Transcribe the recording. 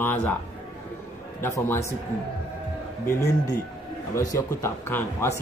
Maza, da Famasi ku, Belende, Abasua Kotap kan, wase.